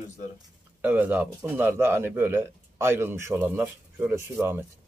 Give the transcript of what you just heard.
Evet abi, bunlar da hani böyle ayrılmış olanlar. Şöyle sür Ahmet.